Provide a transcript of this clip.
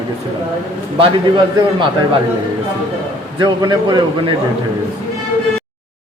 গেছিলাম, বাড়ি দিবার যে ওর মাথায় বাড়ি লেগে গেছিল, যে ওখানে পরে ওখানে ডেট হয়ে গেছে।